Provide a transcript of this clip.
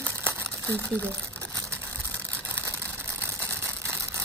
美味しいです。